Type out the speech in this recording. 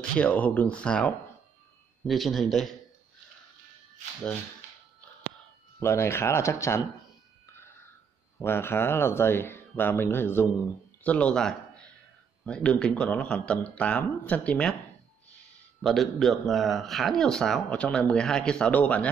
Thiệu hộp đựng sáo như trên hình đây. Đây. Loại này khá là chắc chắn và khá là dày và mình có thể dùng rất lâu dài. Đấy, đường kính của nó là khoảng tầm 8 cm và đựng được khá nhiều sáo. Ở trong này 12 cái sáo đô bạn nhé.